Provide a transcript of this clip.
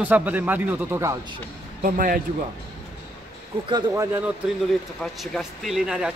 Sabato e mattina Totocalcio, pe' mai a giocare. Cuccato quando la notte in letto faccio castelli in aria.